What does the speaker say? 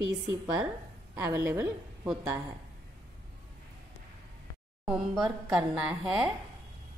PC पर available होता है। होमवर्क करना है।